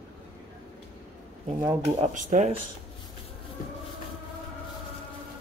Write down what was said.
We'll now go upstairs.